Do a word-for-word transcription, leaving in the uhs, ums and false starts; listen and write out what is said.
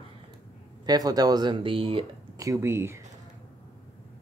Pamphlet that was in the Q B.